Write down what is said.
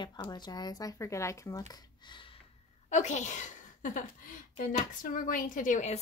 I apologize. I forget I can look. Okay. The next one we're going to do is